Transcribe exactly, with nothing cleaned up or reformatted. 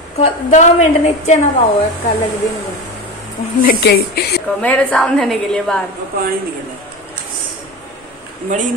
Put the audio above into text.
दो मिनट नीचे ना पाओ, एक लग दिन लग गई मेरे सामने निकले बाहर। पानी निकला।